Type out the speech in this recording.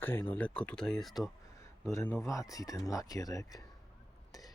Okej, no lekko tutaj jest to do renowacji ten lakierek.